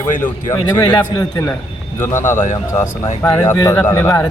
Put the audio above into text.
बैल होती आमची घरची. पहिले बैल आपले होते ना. जुना नाद आहे आमचा, असं नाही की आता भारत बिरत आपले लागला. भारत.